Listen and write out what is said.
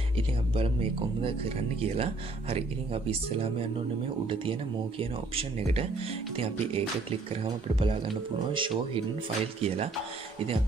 ඉතින් අපි බලමු මේක කොහොමද කරන්න කියලා. හරි. ඉතින් අපි ඉස්සෙල්ලාම යන්න ඕනේ මේ උඩ තියෙන more කියන ඔප්ෂන් එකට. ඉතින් අපි ඒක ක්ලික් කරාම අපිට බලා ගන්න පුළුවන් show hidden file කියලා. ඉතින් අපි